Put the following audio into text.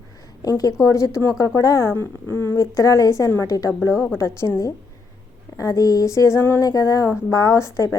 ఇంక కోడిజుత్తు మొక్కలు కూడా విత్తనాలు వేసాను అనమాట. ఈ టబ్లో ఒకటి వచ్చింది. అది సీజన్లోనే కదా బాగా వస్తాయి.